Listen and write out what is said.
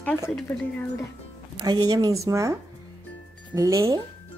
En voy a poner ahora. Ay, ella misma lee.